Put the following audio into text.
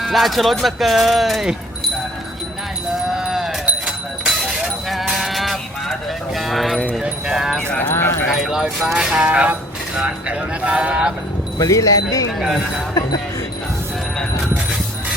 ราชรถมาเกย กินได้เลยเชิญครับเชิญครับเชิญครับไก่ลอยฟ้าครับเชิญนะครับ มารีแลนดิ้ง